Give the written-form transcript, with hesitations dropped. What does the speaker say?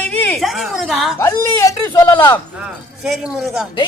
சரி முருகா. வள்ளி என்று சொல்லலாம். சரி முருகா.